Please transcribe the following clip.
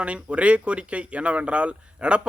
ஒரே கோரிக்கை என்னவென்றால், எடப்பாடி